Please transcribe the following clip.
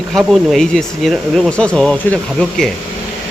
카본, AGS 이런 걸 써서 최대한 가볍게.